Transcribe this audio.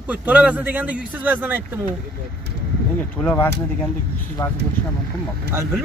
To'la vazni deganda yuksiz vaznini aytdim u. Nega to'la vazni deganda yuksiz vazni bo'lishi ham mumkinmi?